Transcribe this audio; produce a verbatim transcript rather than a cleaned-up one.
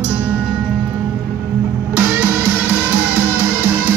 (no speech)